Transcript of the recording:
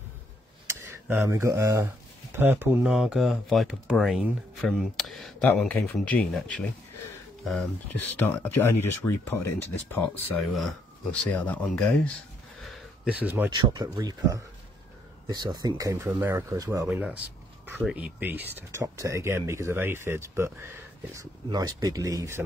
We've got a purple Naga Viper Brain from, that one came from Jean actually. I've only just repotted it into this pot, so we'll see how that one goes. This is my Chocolate Reaper. This I think came from America as well. I mean, that's pretty beast. I've topped it again because of aphids, but it's nice big leaves and